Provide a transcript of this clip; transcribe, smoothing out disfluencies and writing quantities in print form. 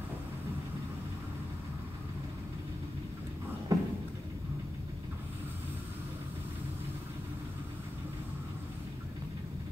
(no speech)